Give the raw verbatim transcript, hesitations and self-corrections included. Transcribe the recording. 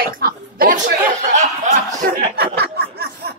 That's where you're from.